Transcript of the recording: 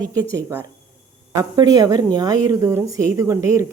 செய்வார். அப்படி அவர் ஞாயிறு தோறும் செய்து கொண்டே.